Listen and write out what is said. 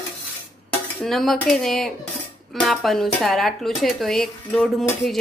નમક એને માપ અનુસાર આટલું છે તો 1-1.5 મુઠ્ઠી.